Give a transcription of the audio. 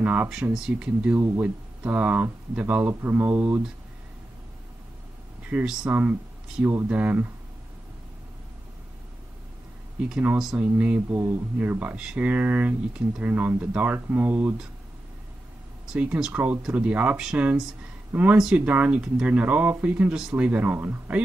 Options you can do with developer mode. Here's some few of them. You can also enable nearby share. You can turn on the dark mode. So you can scroll through the options, and once you're done, you can turn it off or you can just leave it on. I